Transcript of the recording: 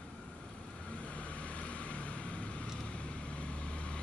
(no speech)